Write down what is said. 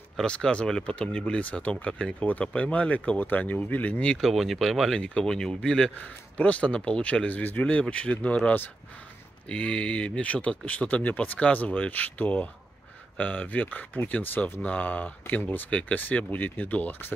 Рассказывали потом небылицы о том, как они кого-то поймали, кого-то они убили. Никого не поймали, никого не убили. Просто наполучали звездюлей в очередной раз. И мне что-то мне подсказывает, что век путинцев на Кинбурнской косе будет недолго. Кстати,